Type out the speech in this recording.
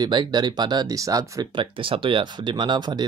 Baik daripada di saat free practice 1 ya, dimana Fadil.